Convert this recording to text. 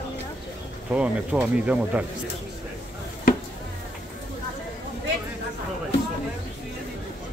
To vam je to, a mi idemo dalje.